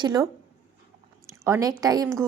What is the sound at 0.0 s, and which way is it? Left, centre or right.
Speech, centre.